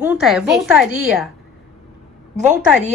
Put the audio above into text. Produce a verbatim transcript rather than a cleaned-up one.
Pergunta é, voltaria? Voltaria?